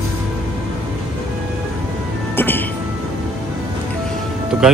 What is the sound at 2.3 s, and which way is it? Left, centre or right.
Speech, centre.